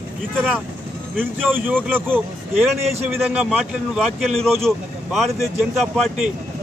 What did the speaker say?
ఇతర నిరుద్యోగ యువకులకు హేళన చేసే విధంగా మాట్లాడిన వ్యాఖ్యలను ఈరోజు భారతీయ జనతా పార్టీ.